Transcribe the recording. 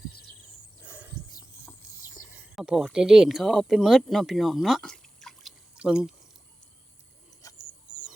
พอแต่เด่นเขาเอาไปหมดเนาะพี่น้องเนาะ เบิ่ง